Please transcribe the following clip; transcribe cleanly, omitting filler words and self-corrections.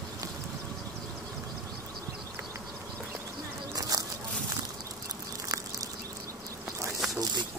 Why so big?